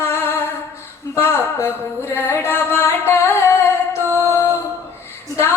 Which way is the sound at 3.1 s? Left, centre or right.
Left.